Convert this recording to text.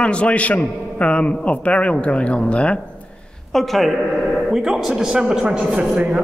Translation of burial going on there. Okay, we got to December 2015.